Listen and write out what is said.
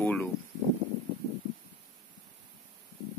Bulu.